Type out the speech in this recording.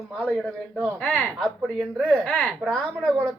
மாலையிட வேண்டும் அப்படி என்று பிராமண குல.